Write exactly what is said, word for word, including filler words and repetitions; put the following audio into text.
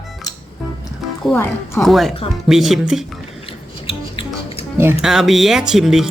กล้วย กล้วย บีชิมสิ เนี่ย อ่าบีแยกชิมดิ